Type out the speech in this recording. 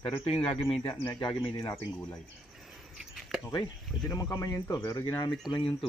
Pero ito yung gagamitin natin gulay. Okay, pwede naman kamayin to, pero ginamit ko lang yung